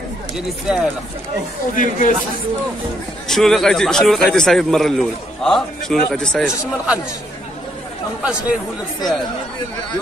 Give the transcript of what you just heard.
جاني ساهله. شنو اللي لقيتي صعيب المرة الأولى؟ ها؟ شنو اللي لقيتي صعيب؟ ما لقيتش غير نقول لك ساهل.